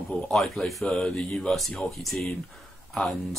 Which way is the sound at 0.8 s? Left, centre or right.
Centre.